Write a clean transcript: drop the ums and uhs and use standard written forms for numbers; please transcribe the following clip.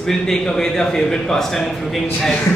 Will take away their favorite pastime of looking at.